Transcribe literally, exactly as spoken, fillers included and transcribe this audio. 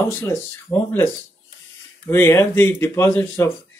Houseless, homeless. We have the deposits of.